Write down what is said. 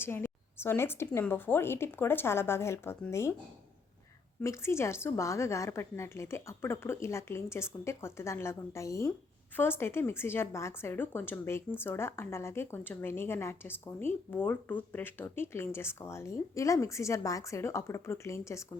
చేయండి. So next tip number 4, ఈ tip కూడా చాలా బాగా హెల్ప్ అవుతుంది. మిక్సీ జార్స్ బాగా గారపట్టినట్లయితే అప్పుడప్పుడు ఇలా క్లీన్ చేసుకుంటే కొత్త దానిలాగా ఉంటాయి. ఫస్ట్ అయితే mixie jar back side కొంచెం baking soda and అలాగే కొంచెం వెనిగర్ యాడ్ చేసుకొని బోల్డ్ టూత్ బ్రష్ తోటి క్లీన్ చేసుకోవాలి. ఇలా mixie jar back side అప్పుడప్పుడు క్లీన్ చేసుకుంటే.